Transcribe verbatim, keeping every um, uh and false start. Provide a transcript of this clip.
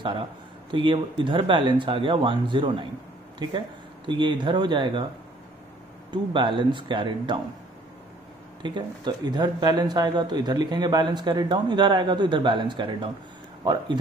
सारा, तो ये इधर बैलेंस आ गया one zero nine, ठीक है। तो ये इधर हो जाएगा to balance carried down, ठीक है। तो इधर बैलेंस आएगा तो इधर लिखेंगे balance carried down, इधर आएगा तो इधर balance carried down, और इधर।